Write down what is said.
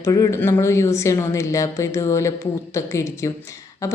എപ്പോഴും നമ്മൾ യൂസ് ചെയ്യണമെന്നില്ല. അപ്പോൾ ഇതുപോലെ പൂത്തൊക്കെ ഇരിക്കും. അപ്പോൾ.